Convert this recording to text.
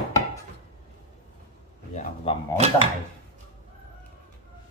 Giờ bầm mỏi tay.